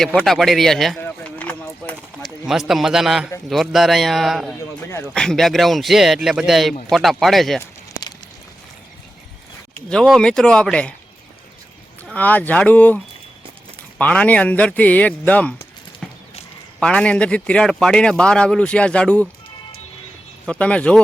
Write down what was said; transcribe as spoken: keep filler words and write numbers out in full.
ફોટા પડી રહ્યા છે. મસ્ત મજાના જોરદાર અહીંયા બેકગ્રાઉન્ડ છે, એટલે બધા ફોટા પાડે છે. જુઓ મિત્રો, આપણે આ ઝાડુ પાણાની અંદરથી, એકદમ પાણાની અંદરથી તિરાડ પાડીને બહાર આવેલું છે આ ઝાડુ. તો તમે જુઓ.